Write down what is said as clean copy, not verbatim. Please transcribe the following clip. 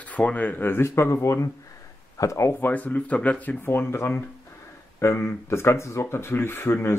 Vorne sichtbar geworden. Hat auch weiße Lüfterblättchen vorne dran. Das Ganze sorgt natürlich für eine